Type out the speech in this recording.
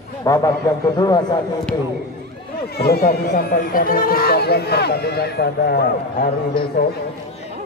Babak yang kedua saat ini perlu kami sampaikan untuk jadwal pertandingan pada hari besok.